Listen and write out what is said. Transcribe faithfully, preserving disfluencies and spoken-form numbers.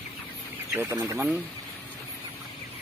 Oke teman-teman.